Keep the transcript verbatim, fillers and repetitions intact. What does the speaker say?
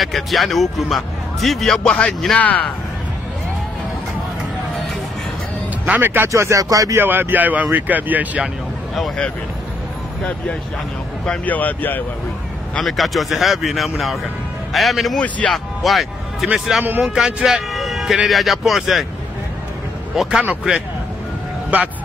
Akatua na ɛwɔ kurom a T V ɛbɔ ha nyinaa. Na meka kyerɛ sɛ kwan bi a waa bi ayɛ one way, kaa bi anhyia ne yɔnko ɛwɔ heaven. Kaa bi anhyia ne yɔnko, kwan bi a waa bi ayɛ one way. Na meka kyerɛ sɛ heaven na mu na ɔhwɛ no. Ɛyɛ me ne mo nhyia. Why? Nti mesrɛ mo, monka nkyerɛ Kennedy Agyapong sɛ ɔka nokorɛ, but.